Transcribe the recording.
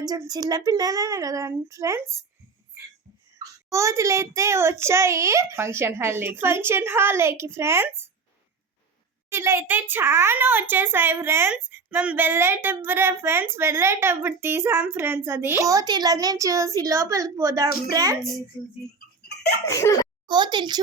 కొంచెం చిన్న పిల్లలే కదా ఫ్రెండ్స్. కోతులు అయితే వచ్చాయి function hall. Function hall కి ఫ్రెండ్స్. అయితే చాలా వచ్చేసాయి ఫ్రెండ్స్. మేము వెళ్ళేటప్పుడే ఫ్రెండ్స్, వెళ్ళేటప్పుడు తీసాం ఫ్రెండ్స్. అది కోతిలన్నీ చూసి లోపలికి పోదాం ఫ్రెండ్స్. కోతులు.